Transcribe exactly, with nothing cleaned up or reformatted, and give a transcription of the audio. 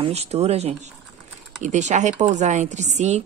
A mistura, gente, e deixar repousar entre cinco.